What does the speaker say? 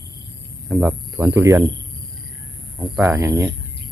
สำหรับสวนทุเรียน ของป้าแห่งนี้